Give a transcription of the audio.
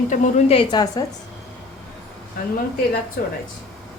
मिनटं मुरून द्यायचं असंच आणि मग तेलात सोडायचे.